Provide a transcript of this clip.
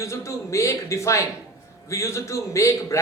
Use to make define, we use to make.